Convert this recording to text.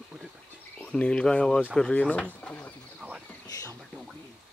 नील गाय आवाज कर रही है ना।